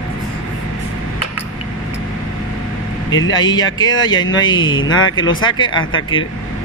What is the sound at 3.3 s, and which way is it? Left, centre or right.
Speech, centre.